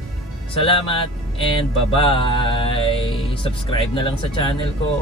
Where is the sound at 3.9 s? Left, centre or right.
Centre.